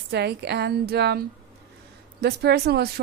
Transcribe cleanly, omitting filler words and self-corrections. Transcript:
Mistake, and this person was